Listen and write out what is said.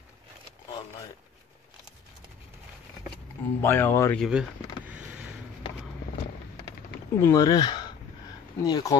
Vallahi bayağı var gibi. Bunları niye